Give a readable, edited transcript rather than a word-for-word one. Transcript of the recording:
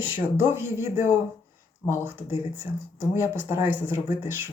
Що довгі відео мало хто дивиться, тому я постараюся зробити швидко.